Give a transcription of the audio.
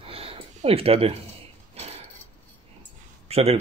No i wtedy.